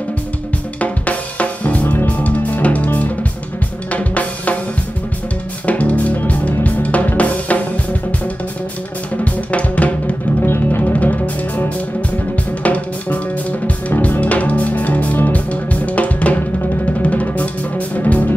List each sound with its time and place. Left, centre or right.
0.7 s drum kit: left
3.9 s drum: left
5.7 s drum: left
9.1 s drum: left
10.4 s music: left
11.0 s music: left
12.6 s music: left